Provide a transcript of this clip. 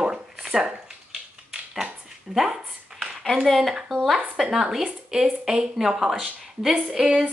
So that's that. And then last but not least is a nail polish. This is